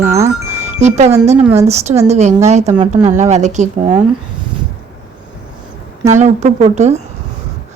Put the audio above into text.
இப்போ வந்து நம்ம ஃபஸ்ட்டு வந்து வெங்காயத்தை மட்டும் நல்லா வதக்கிக்குவோம். நல்லா உப்பு போட்டு.